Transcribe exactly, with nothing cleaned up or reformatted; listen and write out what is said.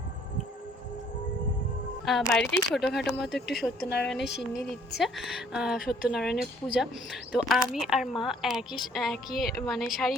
বাড়িতেই ছোটোখাটো মতো একটু সত্যনারায়ণের সিন্নি দিচ্ছে, সত্যনারায়ণের পূজা। তো আমি আর মা একই একই মানে শাড়ি।